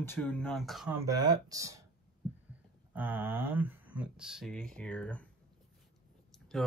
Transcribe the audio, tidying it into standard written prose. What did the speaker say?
To non-combat. Let's see here. So